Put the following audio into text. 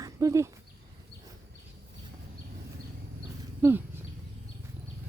ดูดิ นี่